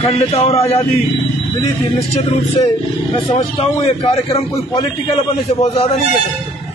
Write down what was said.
अखंडता और आज़ादी मिली थी। निश्चित रूप से मैं समझता हूँ ये कार्यक्रम कोई पॉलिटिकल अपन इसे बहुत ज़्यादा नहीं कह सकते।